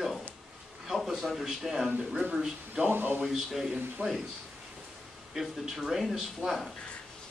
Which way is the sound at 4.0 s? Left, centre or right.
Right.